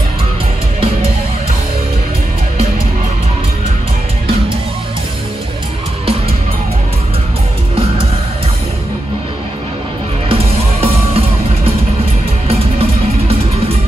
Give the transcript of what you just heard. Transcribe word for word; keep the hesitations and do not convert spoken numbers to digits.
(no speech)